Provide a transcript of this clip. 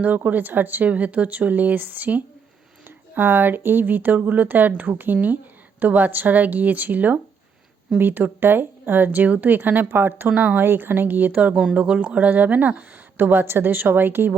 সুন্দর করে চার্চের ভেতর চলে এসেছি। আর এই ভিতরগুলোতে আর ঢুকিনি, তো বাচ্চারা গিয়েছিল ভিতরটায়। আর যেহেতু এখানে প্রার্থনা হয়, এখানে গিয়ে তো আর গন্ডগোল করা যাবে না, তো বাচ্চাদের সবাইকেই।